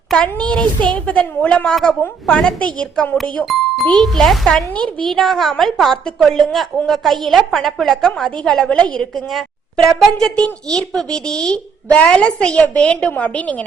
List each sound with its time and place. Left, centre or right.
0.1 s a child's voice: centre
3.4 s a child's voice: centre